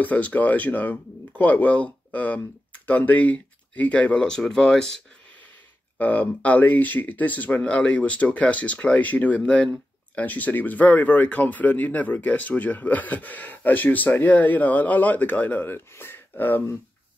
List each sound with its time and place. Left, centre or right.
0.0 s speech: left
5.9 s speech: centre